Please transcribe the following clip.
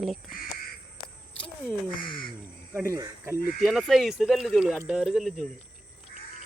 കണ്ടില്ലേ, കല്ലുത്തി തന്നെ സൈസ് കല്ലുത്തിയുള്ളൂ, അഡാറ് കല്ലുത്തിയുള്ളൂ.